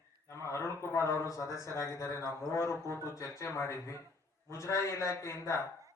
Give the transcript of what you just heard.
ನಮ್ಮ ಅರುಣ್ ಕುಮಾರ್ ಅವರು ಸದಸ್ಯರಾಗಿದ್ದಾರೆ. ನಾವು ಮೂವರು ಕೂತು ಚರ್ಚೆ ಮಾಡಿದ್ವಿ. ಮುಜರಾಯಿ ಇಲಾಖೆಯಿಂದ.